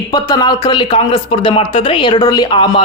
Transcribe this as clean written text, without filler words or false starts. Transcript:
24ರಲ್ಲಿ ಕಾಂಗ್ರೆಸ್ ಸ್ಪರ್ಧೆ ಮಾಡ್ತಾ ಇದ್ರೆ 2ರಲ್ಲಿ ಆಮ್